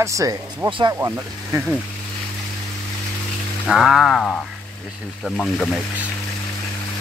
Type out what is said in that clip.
That's it. What's that one? Ah, this is the Munga mix.